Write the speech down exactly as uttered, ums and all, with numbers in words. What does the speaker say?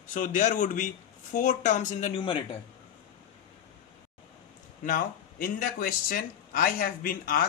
So there would be four terms in the numerator. Now in the question I have been asked